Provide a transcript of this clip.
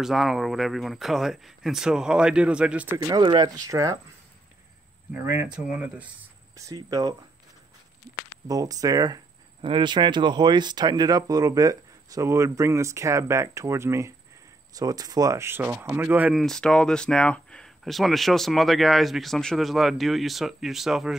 Horizontal or whatever you want to call it. And so all I did was I just took another ratchet strap and I ran it to one of the seat belt bolts there. And I just ran it to the hoist, tightened it up a little bit so it would bring this cab back towards me so it's flush. So I'm going to go ahead and install this now. I just want to show some other guys because I'm sure there's a lot of do-it-yourselfers.